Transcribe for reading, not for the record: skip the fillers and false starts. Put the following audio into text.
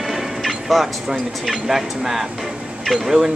Fox joined the team. Back to map. The ruined